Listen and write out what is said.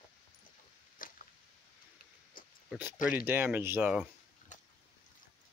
Looks pretty damaged though.